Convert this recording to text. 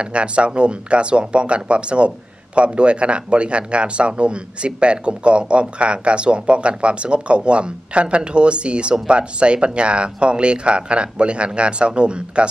ງານຊາວໜຸ່ມ ກະຊວງປ້ອງກັນຄວາມສະຫງົບ ພ້ອມດ້ວຍຄະນະບໍລິຫານງານຊາວໜຸ່ມ 18 ກົມກອງອ້ອມຂ້າງກະຊວງປ້ອງກັນຄວາມສະຫງົບເຂົ້າຮ່ວມ. ທ່ານພັນໂທ ສີສົມບັດ ໄຊປັນຍາ ຮອງເລຂາຄະນະບໍລິຫານງານຊາວໜຸ່ມ ກະ